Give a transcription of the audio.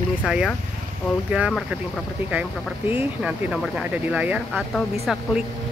Hubungi saya, Olga, Marketing Properti, KM Properti. Nanti nomornya ada di layar, atau bisa klik